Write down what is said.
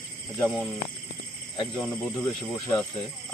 যেমন একজন বধূ বেশে বসে আছে।